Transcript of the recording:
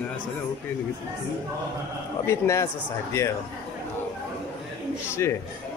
ناس على هو كاين بيت. بيت ناس اصاحبي ديالو. شتي.